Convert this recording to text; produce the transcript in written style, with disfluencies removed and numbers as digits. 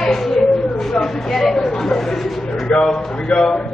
Get it. Here we go. Here we go.